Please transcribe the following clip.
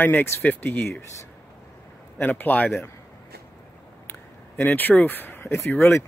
Next 50 years and apply them. And in truth, if you really